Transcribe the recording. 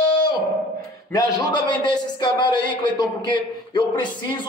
Me ajuda a vender esses canários aí, Cleiton, porque eu preciso.